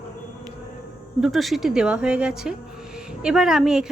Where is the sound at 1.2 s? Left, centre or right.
Centre.